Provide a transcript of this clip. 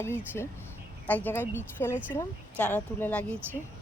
লাগিয়েছি, এক জায়গায় বীজ ফেলেছিলাম, চারা তুলে লাগিয়েছি।